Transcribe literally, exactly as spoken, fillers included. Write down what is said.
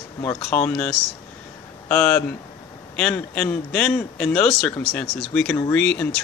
more calmness. Um, and, and then in those circumstances, we can reinterpret.